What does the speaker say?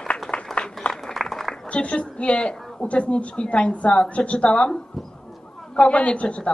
Czy wszystkie uczestniczki tańca przeczytałam? Kogo nie przeczytałam?